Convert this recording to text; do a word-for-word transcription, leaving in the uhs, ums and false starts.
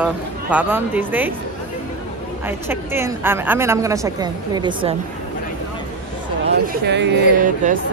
Problem these days. I checked in. I mean, I mean I'm gonna check in pretty soon. So I'll show you this.